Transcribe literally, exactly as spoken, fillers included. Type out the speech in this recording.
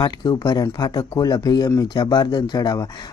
ફાટકે ઊભા રહ્યા. ફાટક ખોલ્યા ભેગી અમે જ્યાં બારદાન ચડાવવા.